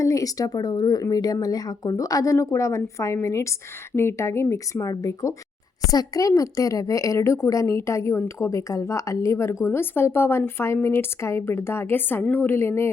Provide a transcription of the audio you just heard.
ಅಲ್ಲಿ ಇಷ್ಟಪಡೋರು ಮೀಡಿಯಮಲ್ಲೇ ಹಾಕ್ಕೊಂಡು ಅದನ್ನು ಕೂಡ ಒಂದು 5 ಮಿನಿಟ್ಸ್ ನೀಟಾಗಿ ಮಿಕ್ಸ್ ಮಾಡಬೇಕು. ಸಕ್ಕರೆ ಮತ್ತು ರವೆ ಎರಡೂ ಕೂಡ ನೀಟಾಗಿ ಹೊಂದ್ಕೋಬೇಕಲ್ವ, ಅಲ್ಲಿವರೆಗೂ ಸ್ವಲ್ಪ ಒಂದು 5 ಮಿನಿಟ್ಸ್ ಕೈ ಬಿಡ್ದ ಹಾಗೆ ಸಣ್ಣ ಉರಿಲೇ.